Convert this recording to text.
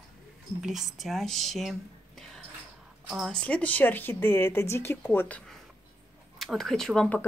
Блестящие. Следующая орхидея — это дикий кот. Вот хочу вам показать.